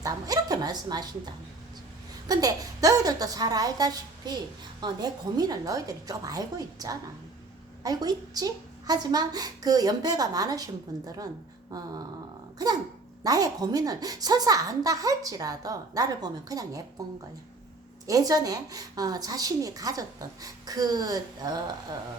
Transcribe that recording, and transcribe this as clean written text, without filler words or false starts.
뭐 이렇게 말씀하신다는 거지. 근데 너희들도 잘 알다시피 내 고민을 너희들이 좀 알고 있잖아. 알고 있지? 하지만 그 연배가 많으신 분들은 그냥 나의 고민을 설사 안다 할지라도 나를 보면 그냥 예쁜 거야. 예전에 자신이 가졌던 그